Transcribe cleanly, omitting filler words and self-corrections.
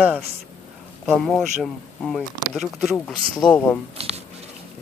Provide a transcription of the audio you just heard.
Нас поможем мы друг другу словом.